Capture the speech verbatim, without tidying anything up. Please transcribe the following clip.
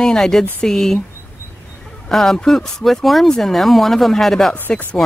I did see um, poops with worms in them. One of them had about six worms.